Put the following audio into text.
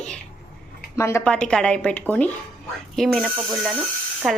మందపాటి కడాయి పెట్టుకొని ఈ మినపగుళ్ళను.